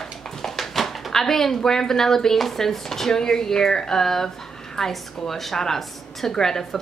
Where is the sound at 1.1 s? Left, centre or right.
Centre.